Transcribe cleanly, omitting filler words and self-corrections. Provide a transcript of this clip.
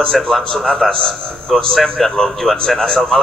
Set langsung atas Goh Sem dan Low Juan Sen asal Malaysia.